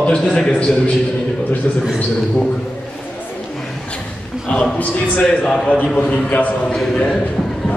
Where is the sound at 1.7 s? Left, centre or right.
Left.